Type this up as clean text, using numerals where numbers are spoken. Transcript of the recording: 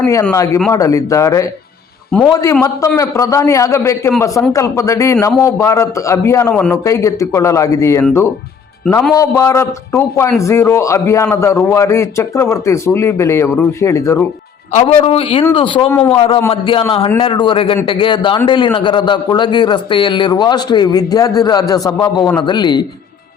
ಪ್ರಧಾನಿಯನ್ನಾಗಿ ಮಾಡಲಿದ್ದಾರೆ. ಮೋದಿ ಮತ್ತೊಮ್ಮೆ ಪ್ರಧಾನಿಯಾಗಬೇಕೆಂಬ ಸಂಕಲ್ಪದಡಿ ನಮೋ ಭಾರತ್ ಅಭಿಯಾನವನ್ನು ಕೈಗೆತ್ತಿಕೊಳ್ಳಲಾಗಿದೆ ಎಂದು ನಮೋ ಭಾರತ್ 2.0 ಅಭಿಯಾನದ ರೂವಾರಿ ಚಕ್ರವರ್ತಿ ಸೂಲಿಬೆಲೆಯವರು ಹೇಳಿದರು. ಅವರು ಇಂದು ಸೋಮವಾರ ಮಧ್ಯಾಹ್ನ 12:30 ಗಂಟೆಗೆ ದಾಂಡೇಲಿ ನಗರದ ಕುಳಗಿ ರಸ್ತೆಯಲ್ಲಿರುವ ಶ್ರೀ ವಿದ್ಯಾಧಿರಾಜ ಸಭಾಭವನದಲ್ಲಿ.